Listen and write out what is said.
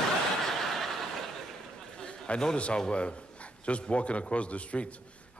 I notice how just walking across the street,